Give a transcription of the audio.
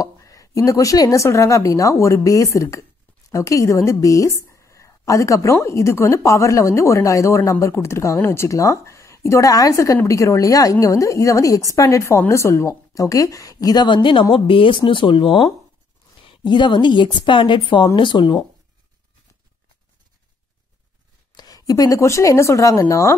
இந்த கொஸ்டின் என்ன சொல்றாங்க அப்படின்னா, ஒரு பேஸ் இருக்கு. ஓகே, இது வந்து பேஸ். அதுக்கப்புறம் இதுக்கு வந்து பவர்ல வந்து ஏதோ ஒரு நம்பர் கொடுத்துருக்காங்கன்னு வச்சுக்கலாம். இதோட ஆன்சர் கண்டுபிடிக்கிறோம் இல்லையா? இங்க வந்து இதை வந்து எக்ஸ்பேண்டட் ஃபார்ம்னு சொல்லுவோம். ஓகே, இதை வந்து நம்ம பேஸ்னு சொல்லுவோம், இதை வந்து எக்ஸ்பேண்டட் ஃபார்ம்னு சொல்லுவோம். இப்போ இந்த கொஸ்டின் என்ன சொல்றாங்கன்னா,